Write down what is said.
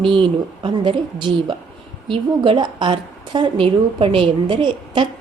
ನೀನು ಅಂದರೆ ಜೀವ. ಇವುಗಳ ಅರ್ಥ ನಿರೂಪಣೆಯೆಂದರೆ.